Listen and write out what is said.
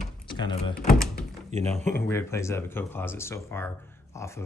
It's kind of a, you know, weird place to have a coat closet so far off of